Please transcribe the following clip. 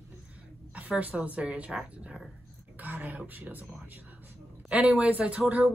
At first I was very attracted to her. God, I hope she doesn't watch this. Anyways, I told her